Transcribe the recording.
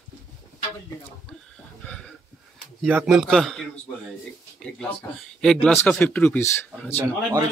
याक milk का एक glass का 50 रुपीज़। अच्छा।